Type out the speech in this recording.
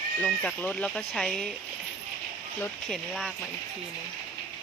ลงจากรถแล้วก็ใช้ รถเข็นลากมาอีกทีนึง